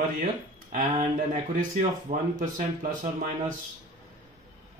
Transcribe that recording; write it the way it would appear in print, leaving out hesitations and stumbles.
Year, and an accuracy of 1% plus or minus.